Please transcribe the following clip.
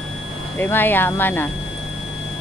Di mayaman ah.